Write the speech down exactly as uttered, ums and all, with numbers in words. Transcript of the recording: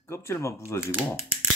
껍질만 부서지고.